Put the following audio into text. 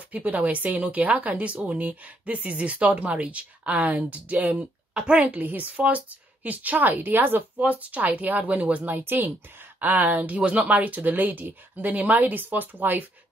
People that were saying, okay, how can this Ooni, this is his third marriage, and apparently his child, he has a first child he had when he was 19, and he was not married to the lady, and then he married his first wife.